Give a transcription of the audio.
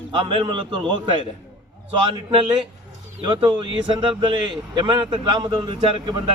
ಆ ಮೇಲ್ಮಲತ್ತೂರ್ಗೆ ಹೋಗ್ತಾ ಇದೆ. ಸೊ ಆ ನಿಟ್ಟಿನಲ್ಲಿ ಇವತ್ತು ಈ ಸಂದರ್ಭದಲ್ಲಿ ಎಮ್ಮೆನತ್ತ ಗ್ರಾಮದ ಒಂದು ವಿಚಾರಕ್ಕೆ ಬಂದಾಗ.